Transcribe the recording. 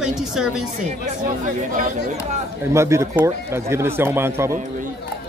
20 serving 6. It might be the court that's giving this young man trouble.